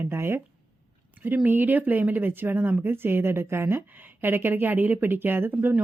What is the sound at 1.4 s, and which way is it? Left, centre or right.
Speech, right.